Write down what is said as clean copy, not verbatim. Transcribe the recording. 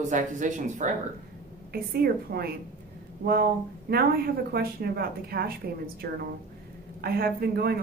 Those accusations forever. I see your point. Well, now I have a question about the cash payments journal. I have been going